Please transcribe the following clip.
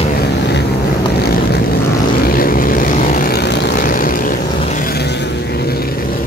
(no speech)